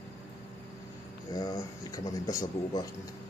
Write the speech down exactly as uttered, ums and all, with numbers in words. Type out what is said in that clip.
Ja, hier kann man ihn besser beobachten.